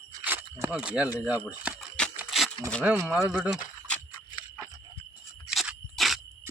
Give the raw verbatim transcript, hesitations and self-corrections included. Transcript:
હવે ઘેર લઈ જવા પડશે મને મારું બેટું.